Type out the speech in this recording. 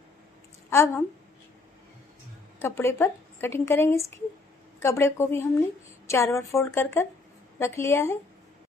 अब हम कपड़े पर कटिंग करेंगे इसकी। कपड़े को भी हमने 4 बार फोल्ड कर कर रख लिया है।